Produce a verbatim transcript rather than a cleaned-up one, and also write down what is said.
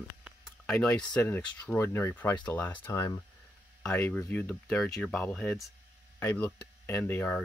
I know I said an extraordinary price the last time I reviewed the Derek Jeter bobbleheads. I looked and they are